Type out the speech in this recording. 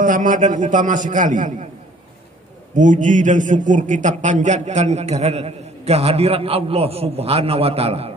Pertama dan utama sekali, puji dan syukur kita panjatkan kehadirat Allah Subhanahu wa Ta'ala.